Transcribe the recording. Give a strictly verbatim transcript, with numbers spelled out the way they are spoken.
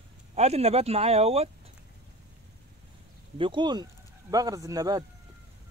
ادي النبات معايا اهوت، بيكون بغرز النبات.